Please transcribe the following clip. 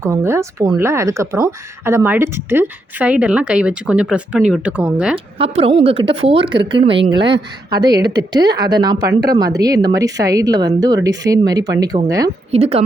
ஸ்பூனில். அதுக்கப்புறம் அதை மடிச்சுட்டு சைடெல்லாம் கை வச்சு கொஞ்சம் ப்ரெஸ் பண்ணி விட்டுக்கோங்க. அப்புறம் உங்கள்கிட்ட ஃபோர்க் இருக்குதுன்னு வைங்களேன், அதை எடுத்துட்டு அதை நான் பண்ணுற மாதிரியே இந்த மாதிரி சைடில் வந்து ஒரு டிசைன் மாதிரி பண்ணிக்கோங்க. இது.